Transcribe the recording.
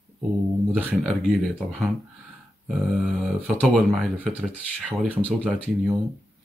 ومدخن أرجيلة طبعا. فطول معي لفترة حوالي 35 يوم.